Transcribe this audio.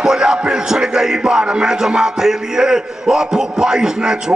बोल्या, पिलसण गई भाड़ में जमा थे लिए, ओ फूफा इसने छोड़।